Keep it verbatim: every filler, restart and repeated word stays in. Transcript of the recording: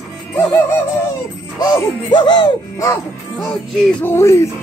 Oh, oh, oh, oh, oh, jeez Louise.